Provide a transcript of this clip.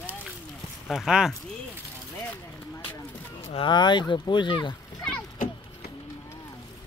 Ajá. Sí, a ver, es el más grande. Ay, fue puchica.